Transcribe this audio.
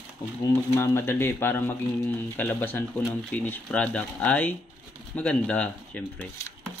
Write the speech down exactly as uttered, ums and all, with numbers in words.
Huwag pong magmamadali para maging kalabasan po ng finished product ay maganda, syempre.